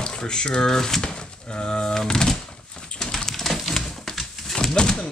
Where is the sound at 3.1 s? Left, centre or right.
Centre.